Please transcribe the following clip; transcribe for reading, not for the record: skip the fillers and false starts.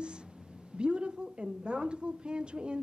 Beautiful and bountiful pantry in.